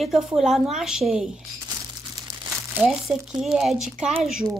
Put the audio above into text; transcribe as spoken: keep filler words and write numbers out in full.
Que eu fui lá, não achei. Essa aqui é de caju.